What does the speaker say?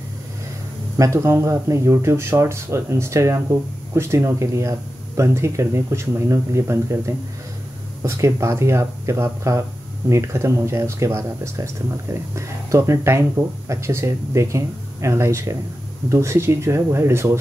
मैं तो कहूँगा अपने यूट्यूब शॉर्ट्स और इंस्टाग्राम को कुछ दिनों के लिए आप बंद ही कर दें, कुछ महीनों के लिए बंद कर दें। उसके बाद ही आप, जब आपका नीड ख़त्म हो जाए उसके बाद आप इसका इस्तेमाल करें। तो अपने टाइम को अच्छे से देखें, एनालाइज करें। दूसरी चीज़ जो है वो है रिसोर्स।